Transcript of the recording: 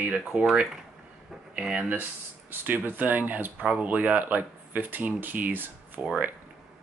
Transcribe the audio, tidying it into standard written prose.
Need to core it, and this stupid thing has probably got like 15 keys for it.